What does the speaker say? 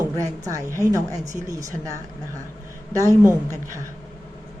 งแรงใจให้น้องแอนชิลีชนะนะคะ ได้มงกันค่ะ